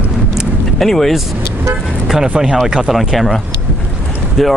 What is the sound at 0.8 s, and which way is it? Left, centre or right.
Speech, centre.